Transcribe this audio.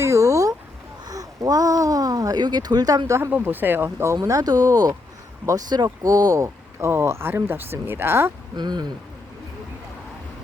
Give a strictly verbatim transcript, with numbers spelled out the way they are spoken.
와, 여기 돌담도 한번 보세요. 너무나도 멋스럽고 어, 아름답습니다. 음.